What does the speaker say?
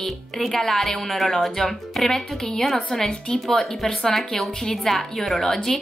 Regalare un orologio. Premetto che io non sono il tipo di persona che utilizza gli orologi.